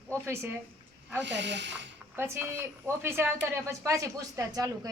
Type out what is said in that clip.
ઓફિસે આવતા રહ્યા. પછી ઓફિસે આવતા રહ્યા પછી પાછી પૂછતાછ ચાલુ કરી.